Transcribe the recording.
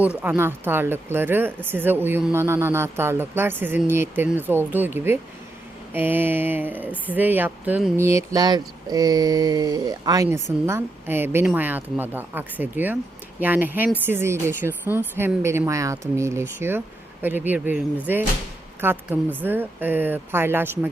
Anahtarlıkları, size uyumlanan anahtarlıklar sizin niyetleriniz olduğu gibi size yaptığım niyetler aynısından benim hayatıma da aksediyor. Yani hem siz iyileşiyorsunuz hem benim hayatım iyileşiyor. Öyle birbirimize katkımızı paylaşmak.